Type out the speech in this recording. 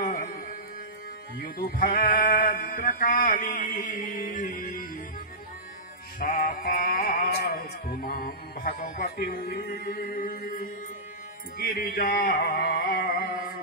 युदुभद्रकाली सा पातु मां भगवतीं गिरिजा।